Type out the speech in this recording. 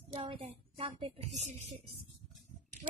Go with it. Rock, paper, scissors, scissors.